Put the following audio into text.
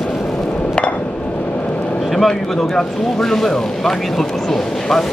先把鱼骨头给它煮5分钟左右，把鱼头煮熟，把。